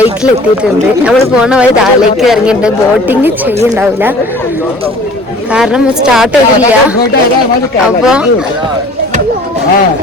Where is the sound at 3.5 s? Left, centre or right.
Right.